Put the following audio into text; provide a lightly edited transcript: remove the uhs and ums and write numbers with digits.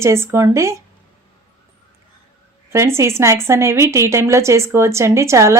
చేసుకోండి. ఫ్రెండ్స్, ఈ స్నాక్స్ అనేవి టీ టైంలో చేసుకోవచ్చండి. చాలా